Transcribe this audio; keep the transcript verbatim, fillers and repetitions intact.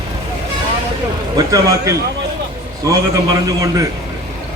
ഒറ്റവാക്കിൽ സ്വാഗതം പറഞ്ഞുകൊണ്ട്.